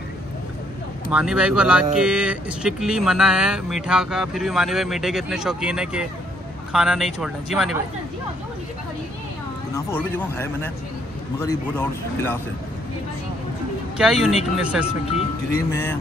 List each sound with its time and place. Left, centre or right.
1.1 s speech: centre
9.8 s speech: centre
13.9 s speech: centre
15.7 s speech: centre